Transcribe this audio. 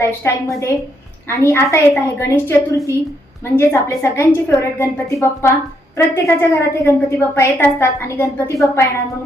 लाईफस्टाईलमध्ये. आणि आता येत आहे गणेश चतुर्थी, म्हणजेच आपले सगळ्यांचे फेवरेट गणपती बाप्पा. प्रत्येकाच्या घरात हे गणपती बाप्पा येत असतात आणि गणपती बाप्पा येणार म्हणून.